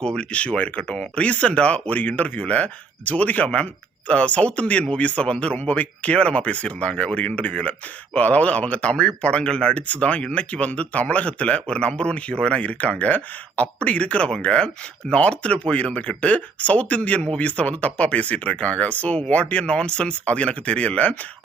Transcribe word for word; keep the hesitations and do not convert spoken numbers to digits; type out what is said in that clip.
கோவில் இஷ்யூவாக இருக்கட்டும், ரீசெண்டாக ஒரு இன்டர்வியூவில் ஜோதிகா மேம் சவுத் இந்தியன் மூவிஸை வந்து ரொம்பவே கேவலமாக பேசியிருந்தாங்க ஒரு இன்டர்வியூவில். அதாவது அவங்க தமிழ் படங்கள் நடிச்சு தான் இன்னைக்கு வந்து தமிழகத்தில் ஒரு நம்பர் ஒன் ஹீரோயினாக இருக்காங்க. அப்படி இருக்கிறவங்க நார்த்தில் போய் இருந்துக்கிட்டு சவுத் இந்தியன் மூவிஸை வந்து தப்பாக பேசிட்டு இருக்காங்க. So what a nonsense, அது எனக்கு தெரியல.